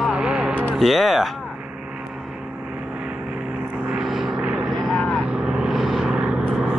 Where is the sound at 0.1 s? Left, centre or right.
Right.